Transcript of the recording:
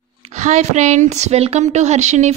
Hi friends, welcome to Harshini.